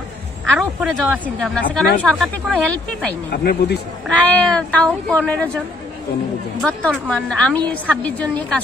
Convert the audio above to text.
আরো উপরে যাওয়ার চিন্তা ভাবনা আছে, কারণ আমি সরকার থেকে কোনো হেল্পই পাইনি। আপনার প্রতি প্রায় তাও 15 জন বর্তমান, আমি 26 জন নিয়ে কাজ।